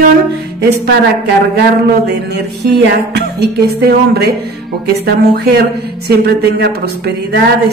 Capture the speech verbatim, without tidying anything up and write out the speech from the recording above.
Es para cargarlo de energía y que este hombre o que esta mujer siempre tenga prosperidad.